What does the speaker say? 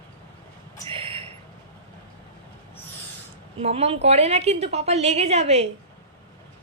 মাম্মাম করে না কিন্তু, পাপা লেগে যাবে।